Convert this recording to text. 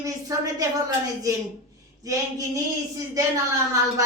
Sonra defolan izin. Rengini sizden alan.